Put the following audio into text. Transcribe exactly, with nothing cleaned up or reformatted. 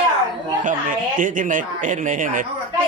ครับเนี่ยเจ๊จังไหนเฮ็ดจังไหนเฮ็ดจังไหน ได้